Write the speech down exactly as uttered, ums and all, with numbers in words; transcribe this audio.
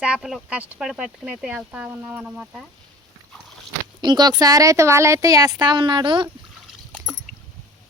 చేపలు కష్టపడి పట్టుకుని అయితే వెళ్తా ఉన్నాం అనమాట. ఇంకొకసారి అయితే వాళ్ళైతే వేస్తా ఉన్నాడు.